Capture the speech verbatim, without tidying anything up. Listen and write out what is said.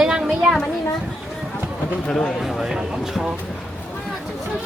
นั่งไม่ย่ามานี่นะ 좀 데려와।